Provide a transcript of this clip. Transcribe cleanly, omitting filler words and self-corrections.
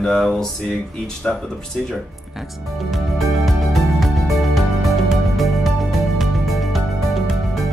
We'll see each step of the procedure. Excellent.